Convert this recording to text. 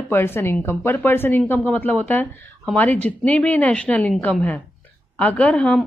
Person income. Per person income का मतलब होता है हमारी जितनी भी नेशनल इनकम है, अगर हम